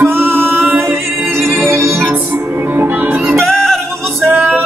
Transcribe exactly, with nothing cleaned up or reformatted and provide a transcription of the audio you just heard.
Fights and battles.